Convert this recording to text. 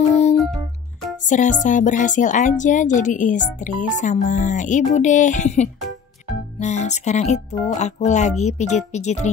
Serasa berhasil aja jadi istri sama ibu deh. Nah, sekarang itu aku lagi pijit-pijit.